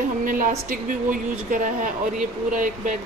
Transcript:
हमने इलास्टिक भी वो यूज करा है और ये पूरा एक बैग।